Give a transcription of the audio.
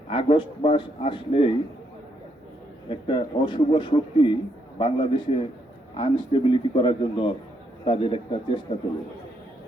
August মাস আসলেই একটা অশুভ শক্তি বাংলাদেশে আনস্টেবিলিটি করার জন্য তাদের একটা চেষ্টা চলে।